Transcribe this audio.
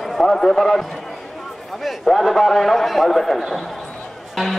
మన దీపరాజు వేదపారాయణం మొదలు పెట్టండి సార్.